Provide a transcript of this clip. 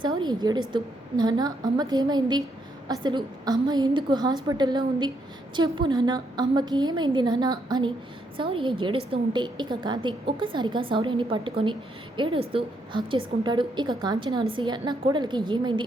శౌర్య ఏడుస్తూ, నాన్న అమ్మకేమైంది? అసలు అమ్మ ఎందుకు హాస్పిటల్లో ఉంది? చెప్పు నాన్న, అమ్మకి ఏమైంది నాన్న అని శౌర్య ఏడుస్తూ ఉంటే ఇక కార్తీక్ ఒక్కసారిగా శౌర్యాన్ని పట్టుకొని ఏడుస్తూ హక్ చేసుకుంటాడు. ఇక కాంచన అనసూయ, నా కోడలికి ఏమైంది?